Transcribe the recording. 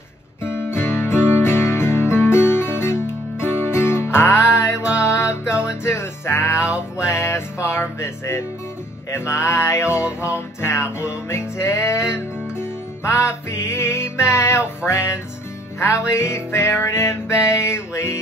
I love going to the Southwest Farm Visit in my old hometown, Bloomington. My female friends, Hallie, Farron, and Bailey.